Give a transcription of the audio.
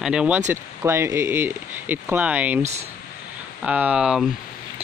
And then once it climbs,